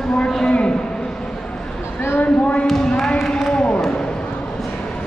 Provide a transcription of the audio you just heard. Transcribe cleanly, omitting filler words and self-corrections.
14, 7.94.